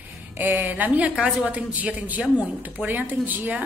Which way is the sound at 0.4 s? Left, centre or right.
Right.